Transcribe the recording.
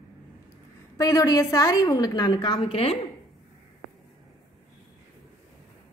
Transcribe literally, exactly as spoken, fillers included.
இப்போ இதோடைய சாரீ உங்களுக்கு நான் காமிக்கிறேன்.